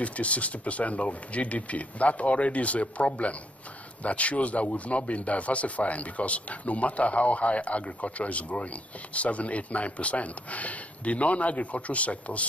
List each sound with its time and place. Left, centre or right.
0.0 s a man's voice: left